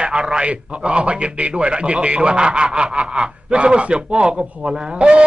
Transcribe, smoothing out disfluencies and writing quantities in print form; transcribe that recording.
อะไรอ๋อยินดีด้วยนะยินดีด้วย เรียกฉันว่าเสี่ยวป้อก็พอแล้ว โอ้